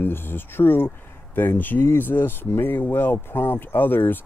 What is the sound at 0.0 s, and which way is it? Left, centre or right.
Speech, left.